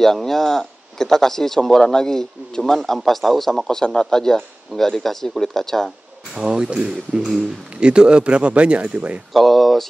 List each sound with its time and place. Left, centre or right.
0.0 s speech: centre
6.3 s a man's voice: centre
9.3 s speech: centre